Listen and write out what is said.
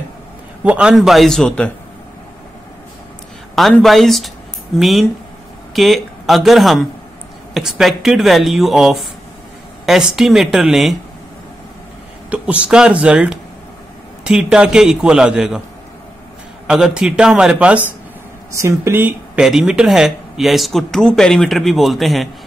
वो अनबाइज्ड होता है। अनबाइज्ड मीन के अगर हम expected value of estimator लें तो उसका रिजल्ट थीटा के इक्वल आ जाएगा। अगर थीटा हमारे पास सिंपली पेरीमीटर है या इसको ट्रू पेरीमीटर भी बोलते हैं।